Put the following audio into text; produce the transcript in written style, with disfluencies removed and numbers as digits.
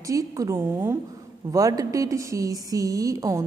Magic room. What did she see on